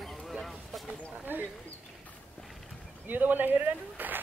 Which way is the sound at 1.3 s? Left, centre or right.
Right.